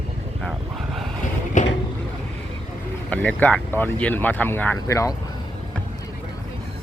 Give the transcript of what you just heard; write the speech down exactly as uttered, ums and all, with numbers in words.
ครับ บรรยากาศตอนเย็นมาทำงานพี่น้อง